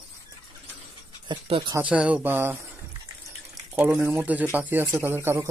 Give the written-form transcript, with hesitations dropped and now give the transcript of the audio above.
একটা খাঁচায়ও বা কলোনির মধ্যে যে পাখি আছে তাদের কারো।